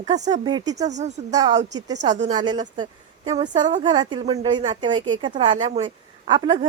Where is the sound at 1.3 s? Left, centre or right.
Centre.